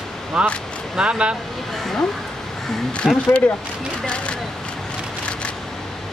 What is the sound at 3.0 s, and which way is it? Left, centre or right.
Speech, centre.